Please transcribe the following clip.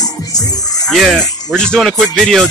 Yeah, we're just doing a quick video.